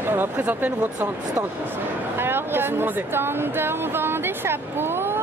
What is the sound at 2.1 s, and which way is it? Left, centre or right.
Speech, right.